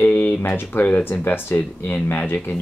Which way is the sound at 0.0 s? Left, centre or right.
Left.